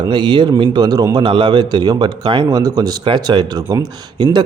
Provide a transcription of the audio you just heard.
Year mint வந்து ரொம்ப நல்லாவே தெரியும். பட் காயின் வந்து கொஞ்சம் ஸ்க்ராட்ச் ஆகிட்டு இருக்கும். இந்த.